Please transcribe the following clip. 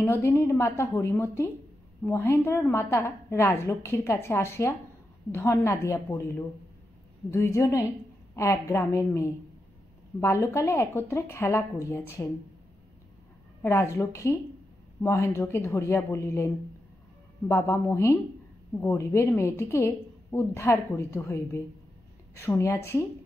বিনোদিনীর মাতা হরিমতি মহেন্দ্রের মাতা রাজলক্ষ্মীর কাছে আসিয়া ধন্না দিয়া পড়িল। দুইজনেই এক গ্রামের মেয়ে, বাল্যকালে একত্রে খেলা করিয়াছেন। রাজলক্ষ্মী মহেন্দ্রকে ধরিয়া বলিলেন, বাবা মহিন, গরিবের মেয়েটিকে উদ্ধার করিতে হইবে। শুনিয়াছি।